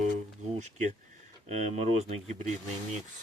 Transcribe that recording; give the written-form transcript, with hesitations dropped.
В двушке морозний гібридний мікс.